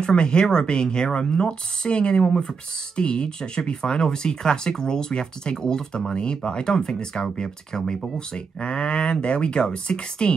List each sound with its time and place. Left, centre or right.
0.0 s speech: centre